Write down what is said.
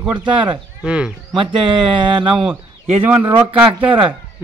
ಕೊಡ್ತಾರೆ. ಮತ್ತೆ ನಾವು ಯಜಮಾನ್ ರೊಕ್ಕ ಹಾಕ್ತಾರ.